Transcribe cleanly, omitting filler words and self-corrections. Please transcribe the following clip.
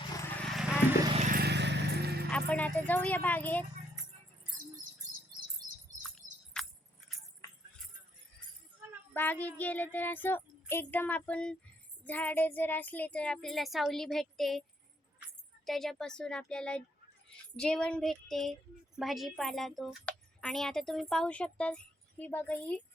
आणि आपण आता जाऊया बागेत. बागेत गेलं तर असं एकदम आपण झाडं जर असले तर आपल्याला सावली भेटते, त्याच्यापासून आपल्याला जेवण भेटते, भाजीपाला तो. आणि आता तुम्ही पाहू शकता, ही बघा ही.